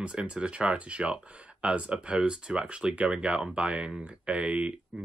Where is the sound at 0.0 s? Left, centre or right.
Right.